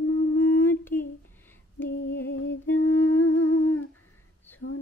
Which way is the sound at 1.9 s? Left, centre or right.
Left.